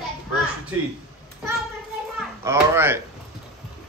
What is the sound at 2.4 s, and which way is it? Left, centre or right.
Speech, centre.